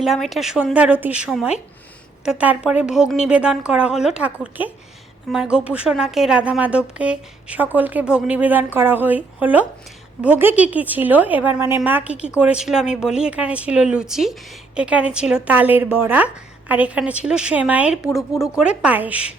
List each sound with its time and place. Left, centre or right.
0.0 s a woman's voice: centre